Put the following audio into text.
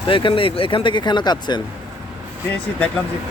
তো এখান থেকে কেন কাটছেন? পেয়েছি, দেখলাম যে।